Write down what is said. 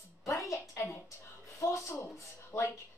Buried in it, fossils like